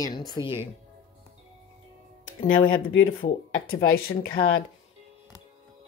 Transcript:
For you. Now we have the beautiful activation card.